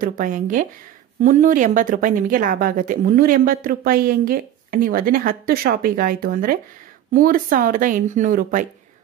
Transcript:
ರೂಪಾಯಿ ಹಂಗೆ 380 ರೂಪಾಯಿ ನಿಮಗೆ ಲಾಭ ಆಗುತ್ತೆ. 380 ರೂಪಾಯಿ ಹಂಗೆ ನೀವು ಅದನ್ನೇ 10 ಶಾಪಿಗಾಯಿತು ಅಂದರೆ 3800 ರೂಪಾಯಿ.